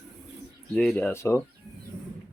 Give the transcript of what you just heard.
જોઈ રહ્યા છો.